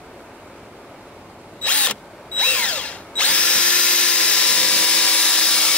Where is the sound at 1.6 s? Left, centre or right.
Left.